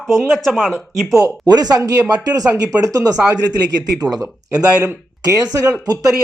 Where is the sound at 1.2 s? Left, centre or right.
Right.